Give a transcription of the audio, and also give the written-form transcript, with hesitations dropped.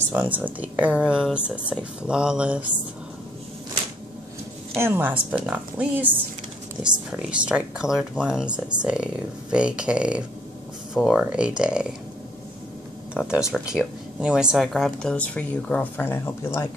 These ones with the arrows that say flawless. And last but not least, these pretty stripe colored ones that say vacay for a day. Thought those were cute. Anyway, so I grabbed those for you, girlfriend. I hope you like.